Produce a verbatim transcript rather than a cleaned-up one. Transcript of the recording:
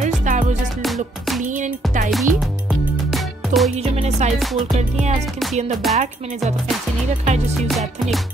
That will just look clean and tidy. तो ये जो मैंने साइड फोल्ड कर दिए हैं, as you can see in the back, मैंने ज़्यादा फैंसी नहीं रखा है, just use ethnic.